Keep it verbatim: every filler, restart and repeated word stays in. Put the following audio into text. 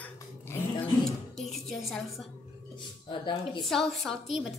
This is yourself. Oh, dangkit. It's so salty, but.